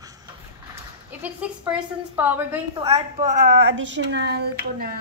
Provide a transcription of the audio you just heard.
If it's 6 persons po, we're going to add po additional po na.